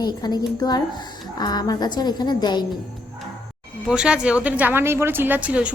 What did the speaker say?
এখানে কিন্তু আর আমার কাছে আর এখানে দেয়নি। বসে আছে, ওদের জামা নেই বলে চিল্লাচ্ছিল।